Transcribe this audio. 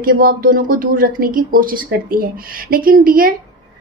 कि वो आप दोनों को दूर रखने की कोशिश करती है। लेकिन डियर,